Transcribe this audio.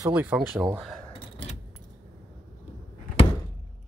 Fully functional.